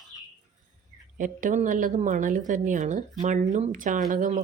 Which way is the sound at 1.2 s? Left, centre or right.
Right.